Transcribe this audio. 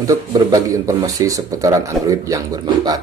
Untuk berbagi informasi seputaran Android yang bermanfaat.